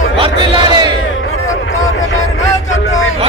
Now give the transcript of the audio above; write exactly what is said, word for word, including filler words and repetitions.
వర్ధిల్లాలి. కడియం కావ్య గారి నాయకత్వం.